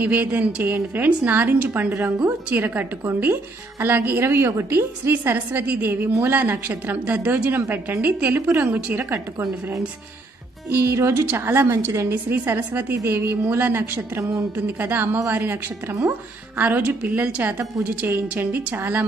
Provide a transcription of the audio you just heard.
నివేదన చేయండి ఫ్రెండ్స్. నారింజ పండు రంగు చీర కట్టుకోండి. అలాగే 21 శ్రీ సరస్వతీదేవి మూలా నక్షత్రం దద్దోజనం పెట్టండి. తెలుపు రంగు చీర కట్టుకోండి ఫ్రెండ్స్. ఈ రోజు చాలా మంచిదండి. శ్రీ సరస్వతీదేవి మూల నక్షత్రము ఉంటుంది కదా, అమ్మవారి నక్షత్రము. ఆ రోజు పిల్లల చేత పూజ చేయించండి, చాలా.